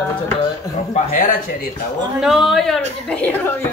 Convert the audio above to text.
Pajera, Cherita, vos. No, yo no.